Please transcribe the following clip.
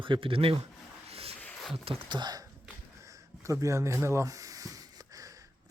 Трохи підгнив. А так то кабіна не гнила.